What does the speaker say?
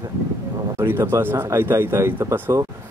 Ahorita pasa, ahí está, ahí está, ahí está, pasó.